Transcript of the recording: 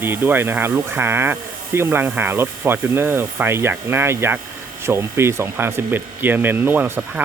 ดีด้วยนะฮะลูกค้าที่กำลังหารถ Fortuner ไฟหยักหน้ายักษ์โฉมปี 2011 เกียร์ manual สภาพ